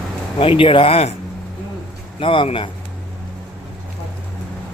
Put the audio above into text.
வாங்கிட்டியாடா? என்ன வாங்கின?